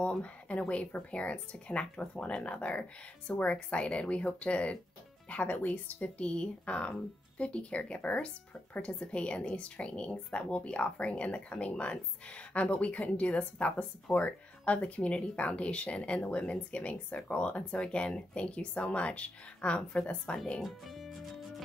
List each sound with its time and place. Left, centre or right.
0.0 s a woman's voice: left
6.0 s a woman's voice: left
20.6 s music: centre